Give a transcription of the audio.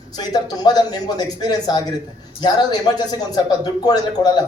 So ಈ ಥರ ತುಂಬಾ ಜನ ನಿಮ್ಗೊಂದು ಎಕ್ಸ್ಪೀರಿಯನ್ಸ್ ಆಗಿರುತ್ತೆ. ಯಾರಾದ್ರೂ ಎಮರ್ಜೆನ್ಸಿಗೆ ಒಂದು ಸ್ವಲ್ಪ ದುಡ್ಡು ಕೊಡಿದ್ರೆ ಕೊಡಲ್ಲ.